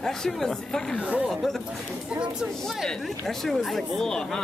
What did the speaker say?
That shit was fucking full. That shit was like full, huh?